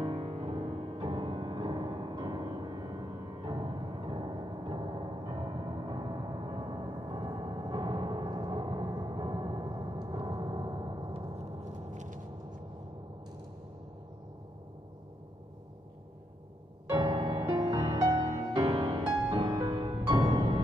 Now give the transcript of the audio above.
(no speech)